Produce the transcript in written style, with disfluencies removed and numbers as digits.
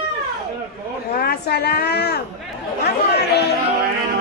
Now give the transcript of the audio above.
Ya salam.